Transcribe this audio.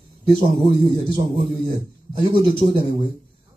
This one hold you here, this one hold you here. Are you going to throw them away?